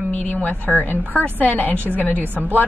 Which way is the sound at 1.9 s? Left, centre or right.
Left.